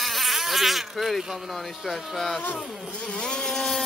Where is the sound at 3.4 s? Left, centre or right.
Centre.